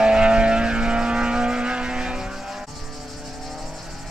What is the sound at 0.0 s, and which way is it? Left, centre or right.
Vehicle, right.